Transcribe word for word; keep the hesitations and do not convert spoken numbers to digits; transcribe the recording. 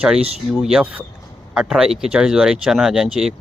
चाळीस U F अठरा एक्केचाळीसद्वारे चना ज्यांचे एक.